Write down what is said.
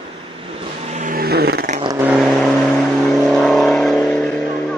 (no speech)